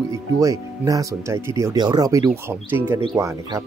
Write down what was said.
อีกด้วยน่าสนใจทีเดียวเดี๋ยวเราไปดูของจริงกันดีกว่านะครับ